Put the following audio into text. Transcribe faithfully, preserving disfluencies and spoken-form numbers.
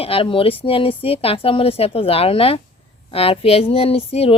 আর মরিচ নিয়ে নিছি, কাঁচা মরিচ এত জাল না। আর পেঁয়াজ নিয়ে নিছি।